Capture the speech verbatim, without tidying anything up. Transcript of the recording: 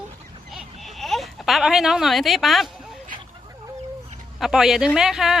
ปั๊บเอาให้น้องหน่อยสิปั๊บ เอาปล่อยอย่าดึงแม่ค่ะ